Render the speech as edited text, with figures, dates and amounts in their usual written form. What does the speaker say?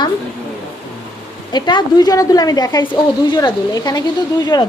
এটা দুই জোড়া দুল আমি দেখাইছি। ও দুই জোড়া দুল, এখানে কিন্তু দুই জোড়া।